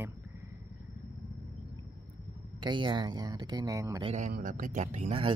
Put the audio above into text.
Cái nang mà để đang lợp cái chạch thì nó hư.